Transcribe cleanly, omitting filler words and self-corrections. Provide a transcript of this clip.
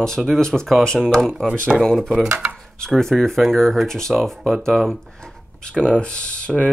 So do this with caution. Obviously you don't want to put a screw through your finger, hurt yourself, but I'm just gonna say